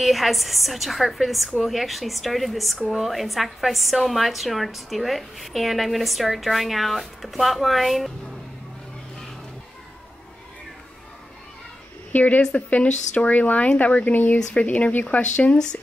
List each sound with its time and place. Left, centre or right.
0.0 s a woman's voice: centre
12.1 s speech: left
14.1 s speech: left
15.5 s speech: left